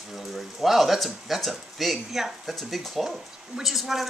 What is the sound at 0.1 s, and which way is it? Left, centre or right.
A woman's voice, centre.